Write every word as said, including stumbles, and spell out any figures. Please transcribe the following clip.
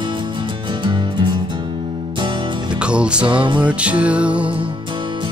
In the cold summer chill.